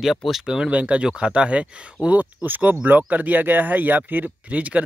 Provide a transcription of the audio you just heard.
India post payment bank का जो खाता है वो उसको ब्लॉक कर दिया गया है या फिर फ्रीज कर।